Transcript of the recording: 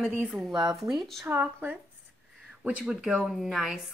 Some of these lovely chocolates, which would go nice.